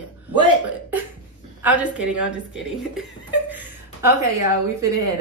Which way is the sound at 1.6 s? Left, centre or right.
Centre.